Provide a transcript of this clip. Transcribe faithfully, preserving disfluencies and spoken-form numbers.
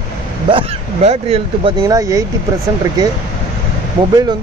பே battery health பார்த்தீங்கன்னா eighty percent இருக்குது. Mobile வந்து.